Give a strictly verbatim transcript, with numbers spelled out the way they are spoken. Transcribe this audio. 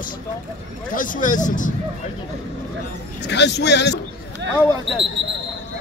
تكحل شوية على الشمس، تكحل شوية على ها واحد.